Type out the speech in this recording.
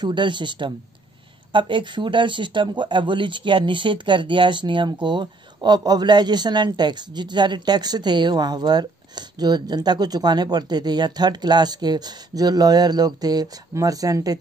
Feudal system. अब एक feudal system को एबोलिश किया, निषेध कर दिया इस नियम को। और obligation and tax, जितने सारे टैक्स थे वहाँ पर जो जनता को चुकाने पड़ते थे, या थर्ड क्लास के जो लॉयर लोग थे, मर्चेंट।